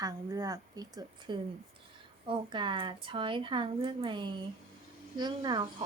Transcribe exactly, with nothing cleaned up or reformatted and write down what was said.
ทางเลือกที่เกิดขึ้น โอกาส choice ทางเลือกใน เรื่องราวของ